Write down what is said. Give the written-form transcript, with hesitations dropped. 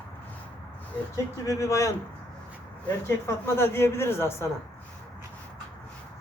Erkek gibi bir bayan. Erkek Fatma da diyebiliriz aslana.